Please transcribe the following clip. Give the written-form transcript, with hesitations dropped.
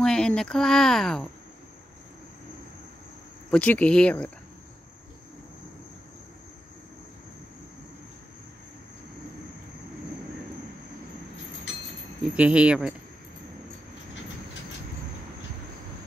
In the cloud. But you can hear it. You can hear it.